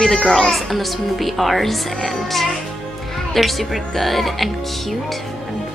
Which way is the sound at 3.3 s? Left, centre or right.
Centre.